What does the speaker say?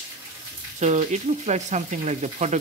So it looks like something like the.